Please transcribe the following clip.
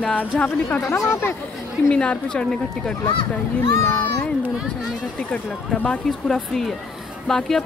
मीनार जहाँ पे लिखा था ना वहाँ पे कि मीनार पे चढ़ने का टिकट लगता है, ये मीनार है, इन दोनों पे चढ़ने का टिकट लगता है, बाकी पूरा फ्री है। बाकी आप।